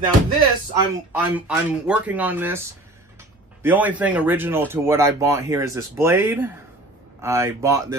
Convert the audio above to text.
Now this, I'm working on this. The only thing original to what I bought here is this blade. I bought this.